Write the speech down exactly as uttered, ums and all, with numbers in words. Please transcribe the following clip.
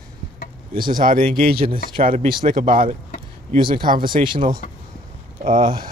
This is how they engage in it. Try to be slick about it, using conversational uh,